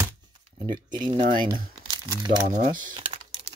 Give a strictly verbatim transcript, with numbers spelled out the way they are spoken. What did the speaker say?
I do eighty-nine Donruss.